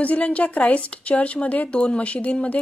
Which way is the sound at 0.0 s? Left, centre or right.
Left.